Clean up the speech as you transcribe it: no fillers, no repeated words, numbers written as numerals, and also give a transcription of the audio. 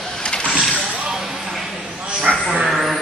Schreffler.